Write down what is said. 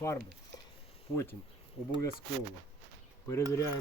Фарби. Потім обов'язково перевіряємо.